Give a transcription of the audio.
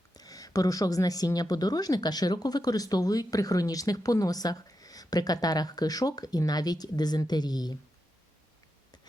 Порошок з насіння подорожника широко використовують при хронічних поносах, при катарах кишок і навіть дизентерії.